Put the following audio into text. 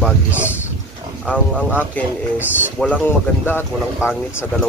Bagis. Ang akin is walang maganda at walang pangit sa dalawa.